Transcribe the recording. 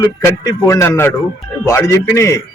కట్టి పోండి అన్నాడు. వాళ్ళు చెప్పిన.